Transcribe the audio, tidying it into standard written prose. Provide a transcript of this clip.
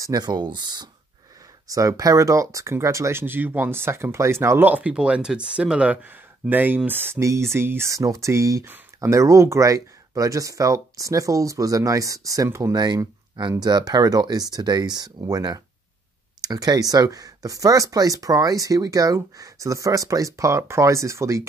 Sniffles. So Peridot, congratulations, you won second place. Now, a lot of people entered similar names, Sneezy, Snotty, and they were all great, but I just felt Sniffles was a nice, simple name, and Peridot is today's winner. Okay, so the first place prize, here we go. So the first place prize is for the